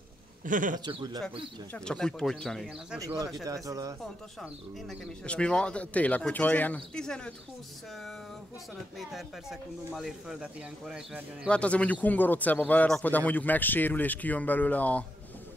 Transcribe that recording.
Ez csak úgy lepottyan. Csak úgy pottyanik. Most Igen, az elég valakit balesetveszélyes. Eltalál. Pontosan. Én nekem is És mi van? Tényleg, hogyha ilyen. 15-20-25 méter per szekundummal ér földet ilyenkor ejtőernyő nélkül. Hát azért mondjuk hungarocellba belerakva, de mondjuk megsérül és kijön belőle a.